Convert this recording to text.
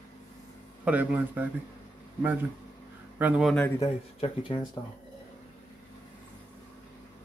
Hot air balloons, baby. Imagine. Around the world in 80 days, Jackie Chan style.